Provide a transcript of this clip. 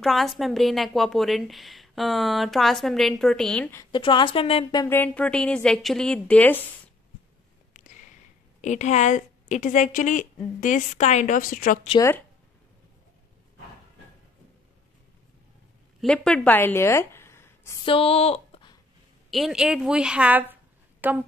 Transmembrane aquaporin, transmembrane protein. The transmembrane protein is actually this. It is actually this kind of structure, lipid bilayer. So in it we have